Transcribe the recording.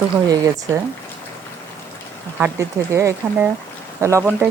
হয়ে গেছে হাড্ডি থেকে। এখানে লবণটা।